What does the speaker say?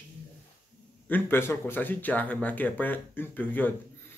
Une personne comme ça, si tu as remarqué après une période,